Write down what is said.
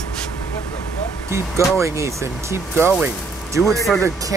Keep going, Ethan. Keep going. Do it for the